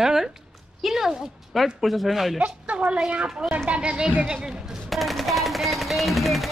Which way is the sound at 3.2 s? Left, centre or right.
Centre.